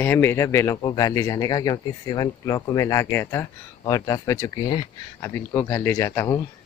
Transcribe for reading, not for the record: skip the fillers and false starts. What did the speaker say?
है मेरा बैलों को घर ले जाने का, क्योंकि 7 क्लॉक को मैं ला गया था और 10 बज चुके हैं। अब इनको घर ले जाता हूँ।